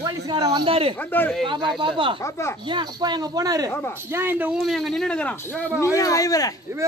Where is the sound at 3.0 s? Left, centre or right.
Right.